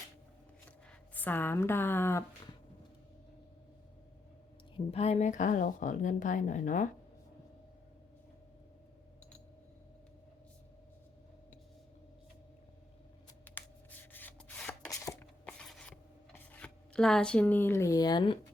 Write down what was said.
สามดาบ เห็นไพ่ไหมคะ เราขอเลื่อนไพ่หน่อยเนาะ ราชินีเหรียญ